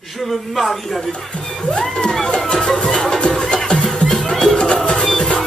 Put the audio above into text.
Je me marie avec vous.